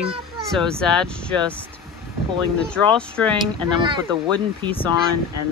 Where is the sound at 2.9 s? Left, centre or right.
Centre.